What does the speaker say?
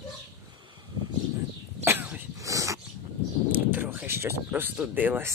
Трохи щось простудилась.